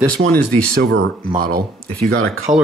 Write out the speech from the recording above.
This one is the silver model. If you got a color